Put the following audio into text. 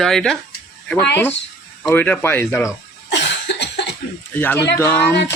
আর এটা একবার খোলো। ও এটা পায়েস, দাঁড়াও। এই আলুর দম।